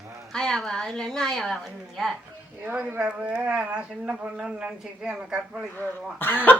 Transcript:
ஆயா, அதில் என்ன ஆயா வருவீங்க? யோகி பாபு நான் சின்ன பொண்ணுன்னு நினச்சிக்கிட்டு என்னை கற்பழிக்க வருவான்.